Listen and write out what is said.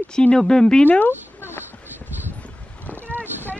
Chino Bambino.